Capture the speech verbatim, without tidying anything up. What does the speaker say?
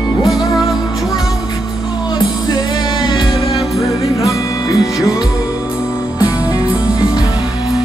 Whether I'm drunk or dead, I'm really not too sure.